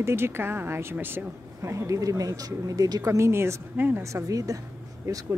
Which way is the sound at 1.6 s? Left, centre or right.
Right.